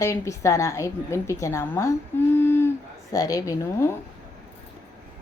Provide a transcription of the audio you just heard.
వినిపించనా అమ్మ? సరే విను.